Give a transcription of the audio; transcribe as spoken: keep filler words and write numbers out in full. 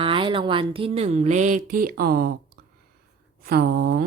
ายรางวัลที่หนึ่งเลขที่ออก สอง